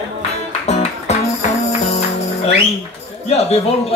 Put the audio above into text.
Ja, wir wollen